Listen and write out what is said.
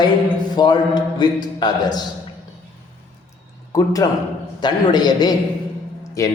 Find fault with others. குற்றம் தன்னுடையதே.